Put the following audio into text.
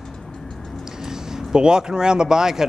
But walking around the bike, I